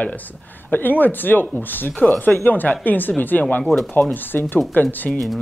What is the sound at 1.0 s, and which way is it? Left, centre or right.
Speech, left.